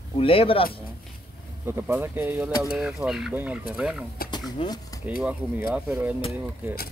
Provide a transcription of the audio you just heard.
Culebras. Lo que pasa es que yo le hablé de eso al dueño del terreno, que iba a fumigar, pero él me dijo que